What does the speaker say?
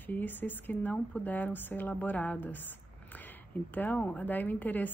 Difíceis que não puderam ser elaboradas. Então, daí o interesse.